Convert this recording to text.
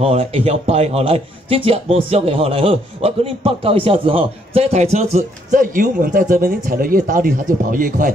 吼，来会晓摆吼，来，这只无俗的吼，来好，我跟你报告一下子吼，这台车子这油门在这边，你踩得越大力，它就跑越快。